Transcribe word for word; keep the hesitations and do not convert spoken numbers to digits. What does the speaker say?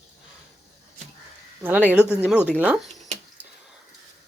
நல்லா எழுபத்தஞ்சு எம்எல் ஊற்றிக்கலாம்.